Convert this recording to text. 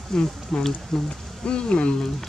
ម៉ាំម៉ាំ។